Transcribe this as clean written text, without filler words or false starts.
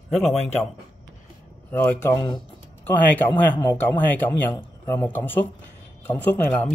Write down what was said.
Rất là quan trọng. Rồi còn có hai cổng ha, một cổng, hai cổng nhận, rồi một cổng xuất. Cổng xuất này là âm.